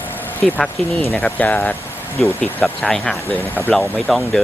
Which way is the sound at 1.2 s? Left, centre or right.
Left.